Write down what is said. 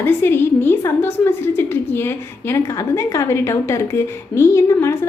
அது சரி, நீ சந்தோஷமா சிரிச்சிட்டு இருக்கியே, எனக்கு அதுதான் காவேரி டவுட்டாக இருக்குது. நீ என்ன மனசில்